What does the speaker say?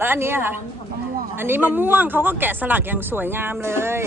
แล้วอันนี้อะคะ มะม่วง อันนี้มะม่วงเขาก็แกะสลักอย่างสวยงามเลย